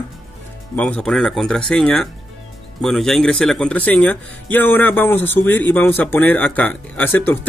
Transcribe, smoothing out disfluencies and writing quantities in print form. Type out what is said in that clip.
Vamos a poner la contraseña. Bueno, ya ingresé la contraseña y ahora vamos a subir y vamos a poner acá, acepto los